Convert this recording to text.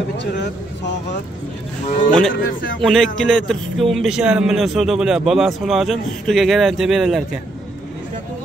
Ichirib, sog'ib. 12 litr sutga 15,5 million savdo bo'lyapti. Bolasi xunojin, sutiga garantiya berilar ekan.